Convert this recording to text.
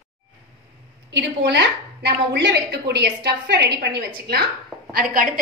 இது போல நம்ம உள்ள வைக்கக்கூடிய ஸ்டஃப்பை ரெடி பண்ணி வச்சுக்கலாம். அதுக்கு அடுத்து.